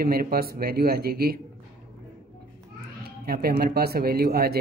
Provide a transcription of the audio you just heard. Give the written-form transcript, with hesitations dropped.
मेरे पास वैल्यू आ जाएगी, यहाँ पे हमारे पास वैल्यू आ जाएगी।